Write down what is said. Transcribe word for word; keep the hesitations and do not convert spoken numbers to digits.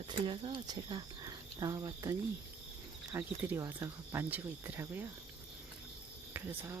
들려서 제가 나와봤더니 아기들이 와서 만지고 있더라고요. 그래서.